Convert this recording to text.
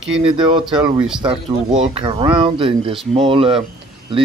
In the hotel, we start to walk around in the small